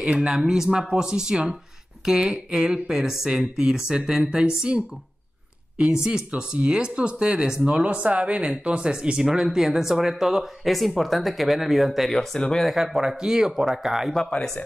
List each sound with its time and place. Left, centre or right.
0.0 s speech: centre
2.0 s speech: centre
6.0 s speech: centre
9.2 s speech: centre